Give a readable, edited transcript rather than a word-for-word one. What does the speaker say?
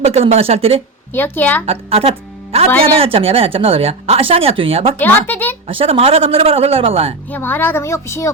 Bakalım bana şalteri. Yok ya. At at at. At ya, ben atacağım ya, ben atacağım, ne olur ya. Aa, aşağı niye atıyorsun ya? Bak E at dedin. Aşağıda mağara adamları var, alırlar vallahi. Ya mağara adamı yok, bir şey yok.